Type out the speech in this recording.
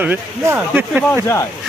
না, দেখতে পাওয়া যায়।